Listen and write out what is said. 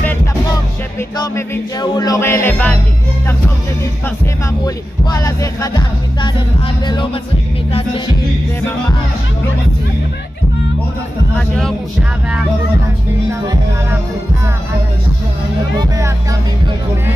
את הפופ שפתאום מבין שהוא לא רלוונטי. תחשוב שתתפרסם, אמרו לי, וואלה זה חדש, מצד אחד זה לא מצחיק, מצד שני זה ממש לא מצחיק. עוד הבטחה שלא מושה והחולצה שלי מתעורר על החולצה החדשה. לא בורח גם אם לא.